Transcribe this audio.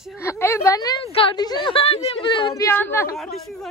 Evet, ben de kardeşim var diye bu dedim bir yandan. Kardeşim.